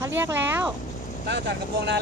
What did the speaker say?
เขาเรียกแล้ว ต้าจัดกระโปรงนาน